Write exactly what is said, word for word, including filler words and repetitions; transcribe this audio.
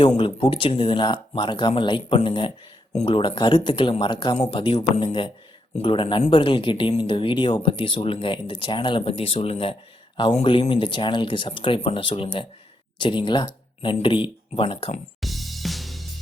உங்களுக்கு பிடிச்சிருந்ததுன்னா மறக்காமல் லைக் பண்ணுங்கள். உங்களோட கருத்துக்களை மறக்காமல் பதிவு பண்ணுங்கள். உங்களோட நண்பர்கள்கிட்டையும் இந்த வீடியோவை பற்றி சொல்லுங்கள், இந்த சேனலை பற்றி சொல்லுங்கள். அவங்களையும் இந்த சேனலுக்கு சப்ஸ்கிரைப் பண்ண சொல்லுங்கள். சரிங்களா? நன்றி, வணக்கம்.